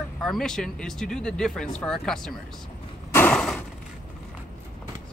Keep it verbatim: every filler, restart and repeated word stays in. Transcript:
Our mission is to do the difference for our customers.